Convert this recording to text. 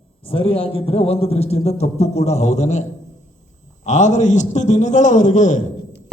ಸರಿಯಾಗಿದ್ರೆ ಒಂದು ದೃಷ್ಟಿಯಿಂದ ತಪ್ಪು ಕೂಡ ಹೌದನೇ. ಆದರೆ ಇಷ್ಟು ದಿನಗಳವರೆಗೆ.